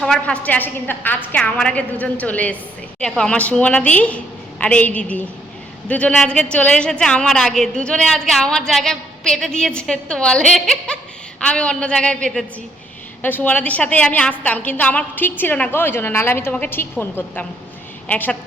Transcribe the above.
সবার ফার্স্টে আসে, কিন্তু আজকে আমার আগে দুজন চলে এসেছে। দেখো আমার সুমনাদি আর এই দিদি দুজনে আজকে চলে এসেছে আমার আগে। দুজনে আজকে আমার জায়গায় পেতে দিয়েছে তোয়ালে, আমি অন্য জায়গায় পেতেছি। সুমনাদির সাথে আমি আসতাম, কিন্তু আমার ঠিক ছিল না গো, ওই জন্য, নাহলে আমি তোমাকে ঠিক ফোন করতাম একসাথে।